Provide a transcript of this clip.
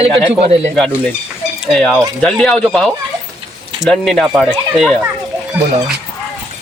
શું કરે લે? ગાડું લઈને. એ આવો, જલ્દી આવજો પાહો, દંડની ના પાડે એ. બોલાવો.